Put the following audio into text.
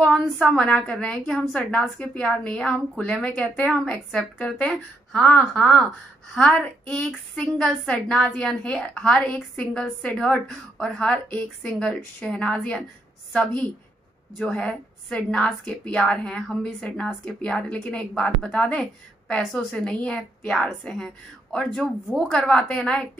कौन सा मना कर रहे हैं कि हम सिडनाज के प्यार नहीं है, हम खुले में कहते हैं, हम एक्सेप्ट करते हैं। हाँ हाँ, हर एक सिंगल सिडनाजियन है, हर एक सिंगल सिडहर्ट और हर एक सिंगल शहनाजियन, सभी जो है सिडनाज के प्यार हैं। हम भी सिडनाज के प्यार हैं, लेकिन एक बात बता दें, पैसों से नहीं है, प्यार से हैं। और जो वो करवाते हैं ना।